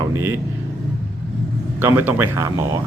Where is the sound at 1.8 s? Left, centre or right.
Centre.